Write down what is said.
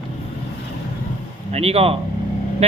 อันนี้ก็